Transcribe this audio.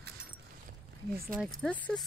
He's like, this is